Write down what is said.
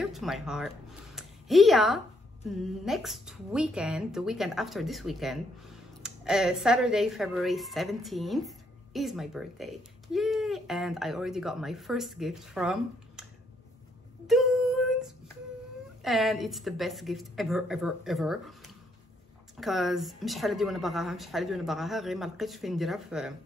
To my heart. هي next weekend, the weekend after this weekend, Saturday, February 17th is my birthday. Yay! And I already got my first gift from Dunes, and it's the best gift ever, ever, ever, 'cause مش شحال هادي وأنا باغاها، مش شحال هادي وأنا باغاها، غير ما لقيتش فين نديرها في.